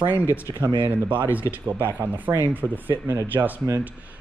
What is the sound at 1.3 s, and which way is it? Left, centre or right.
Speech, right.